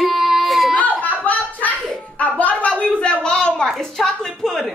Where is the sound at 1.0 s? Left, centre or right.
Left; by 4.7 s centre.